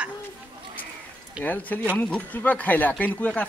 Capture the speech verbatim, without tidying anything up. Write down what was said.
Oil छलियै हम घुपचुपे खाइ लए, कनिको एकरा।